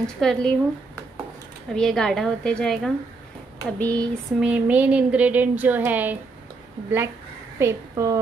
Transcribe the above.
कर ली हूँ। अब ये गाढ़ा होते जाएगा। अभी इसमें मेन इंग्रेडिएंट जो है ब्लैक पेपर।